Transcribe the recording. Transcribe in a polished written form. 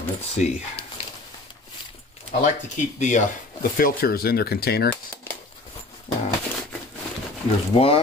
Let's see. I like to keep the filters in their containers. There's one.